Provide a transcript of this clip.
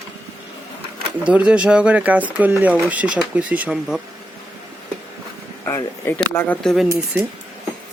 ধৈর্য সহকারে কাজ করলে অবশ্যই সব কিছুই সম্ভব। আর এটা লাগাতে হবে নিচে।